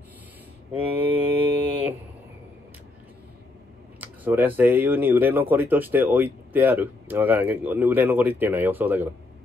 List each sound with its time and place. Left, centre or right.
0.9 s mantra: centre
4.0 s speech: centre